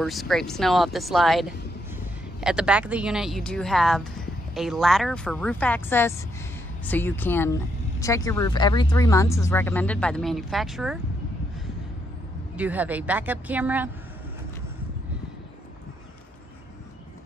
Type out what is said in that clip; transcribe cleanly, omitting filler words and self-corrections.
Or scrape snow off the slide. At the back of the unit, you do have a ladder for roof access, so you can check your roof every 3 months as recommended by the manufacturer. You do have a backup camera.